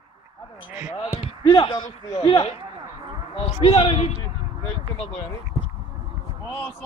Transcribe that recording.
Bir daha. Bir daha. Bir daha.